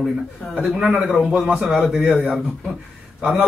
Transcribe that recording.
அப்படின்னு. அதுக்கு முன்னாடி நடக்கிற 9 மாசம் வேலை தெரியாது யாருக்கும். அதனால.